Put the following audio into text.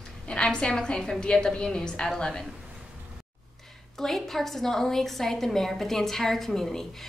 And I'm Sarah McLean from DFW News at 11. Glade Parks does not only excite the mayor, but the entire community.